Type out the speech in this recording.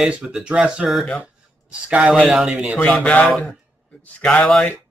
With the dresser. Yep. Skylight, I don't even need to talk about. Skylight.